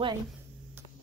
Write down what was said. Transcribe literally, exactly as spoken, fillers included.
Way.